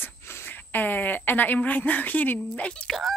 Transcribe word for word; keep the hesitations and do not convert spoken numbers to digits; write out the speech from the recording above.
Uh, and I am right now here in Mexico.